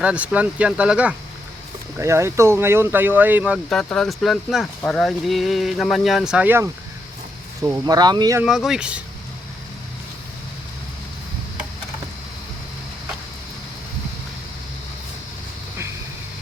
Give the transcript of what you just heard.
Transplant yan talaga. Kaya ito ngayon tayo ay magta-transplant na para hindi naman yan sayang. So marami yan mga gawiks.